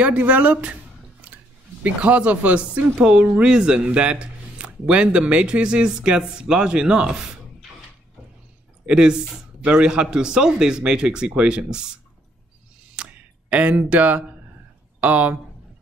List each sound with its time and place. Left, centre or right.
0.0 s speech: right
1.8 s speech: right
8.8 s speech: centre
12.9 s a sound: centre
15.0 s speech: right